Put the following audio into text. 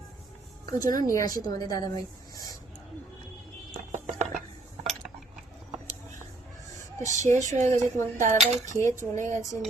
ওই জন্য নিয়ে আসে তোমাদের দাদাভাই। তো শেষ হয়ে গেছে, তোমাদের দাদাভাই খেয়ে চলে গেছে।